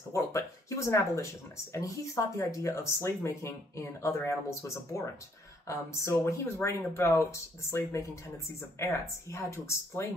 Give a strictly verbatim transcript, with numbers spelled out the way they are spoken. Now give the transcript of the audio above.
The world. But he was an abolitionist, and he thought the idea of slave-making in other animals was abhorrent. Um, so when he was writing about the slave-making tendencies of ants, he had to explain